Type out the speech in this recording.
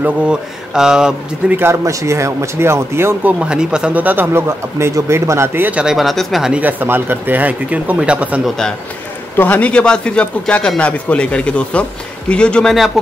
लोग जितने भी कार्प मछलियाँ होती है उनको हनी पसंद होता है, तो हम लोग अपने जो बेड बनाते हैं या चराई बनाते हैं उसमें हनी का इस्तेमाल करते हैं क्योंकि उनको मीठा पसंद होता है। तो हनी के बाद फिर जब आपको क्या करना है अब इसको लेकर के दोस्तों, कि ये जो मैंने आपको